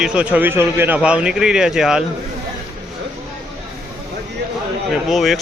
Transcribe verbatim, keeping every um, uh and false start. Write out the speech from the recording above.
પચીસો છવ્વીસો રૂપિયાના ભાવ નીકળી રહ્યા છે હાલ. બહુ.